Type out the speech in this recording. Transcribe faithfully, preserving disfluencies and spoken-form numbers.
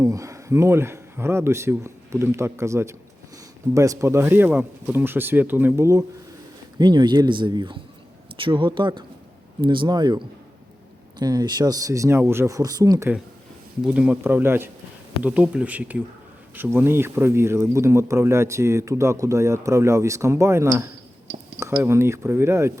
нуль градусів, будемо так казати, без подогріва, тому що світу не було. Він його еле завів. Чого так? Не знаю. Зараз зняв уже форсунки, будемо відправляти до топливщиків, щоб вони їх провірили. Будемо відправляти туди, куди я відправляв із комбайна. Хай вони їх провіряють.